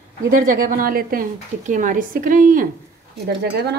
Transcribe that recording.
इधर जगह बना लेते हैं, टिक्की हमारी सिक रही है, इधर जगह बना।